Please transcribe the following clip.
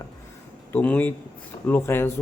তো মুই লোকাই আছো।